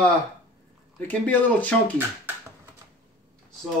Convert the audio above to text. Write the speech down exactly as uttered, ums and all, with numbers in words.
Uh, it can be a little chunky. So.